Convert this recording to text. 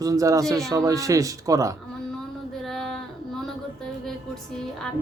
যারা আছে সবাই শেষ করা। আমার ননদেরা ননগর করছি।